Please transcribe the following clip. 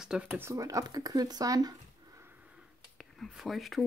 Das dürfte jetzt soweit abgekühlt sein. Feuchttuch.